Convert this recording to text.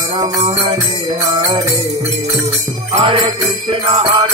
Rama Hare Hare. Hare Krishna.